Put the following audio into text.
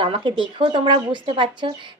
আমাকে দেখেও তোমরা বুঝতে পারছো।